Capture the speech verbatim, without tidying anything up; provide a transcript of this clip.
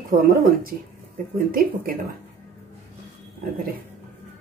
ଖୁଆ ଆମର ବନିଛି, ତାକୁ ଏମିତି ପକାଇଦେବା। ଆ ଦେହରେ।